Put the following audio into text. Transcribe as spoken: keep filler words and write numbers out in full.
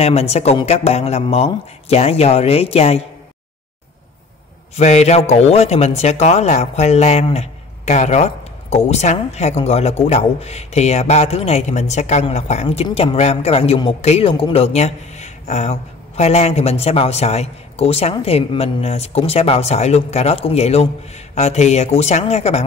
Mình sẽ cùng các bạn làm món chả giò rế chay. Về rau củ thì mình sẽ có là khoai lang nè, cà rốt, củ sắn hay còn gọi là củ đậu. Thì ba thứ này thì mình sẽ cân là khoảng chín trăm gam, các bạn dùng một ký luôn cũng được nha. À, khoai lang thì mình sẽ bào sợi, củ sắn thì mình cũng sẽ bào sợi luôn, cà rốt cũng vậy luôn. À, thì củ sắn các bạn.